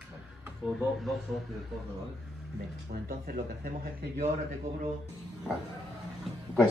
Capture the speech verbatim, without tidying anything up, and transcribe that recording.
Pues dos, dos socios entonces, ¿vale? Venga, pues entonces lo que hacemos es que yo ahora te cobro. Vale.